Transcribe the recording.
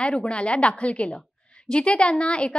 रुग्णालयात दाखल केलं, जिथे त्यांना एका